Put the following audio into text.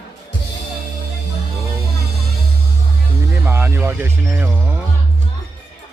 손님이 많이 와 계시네요.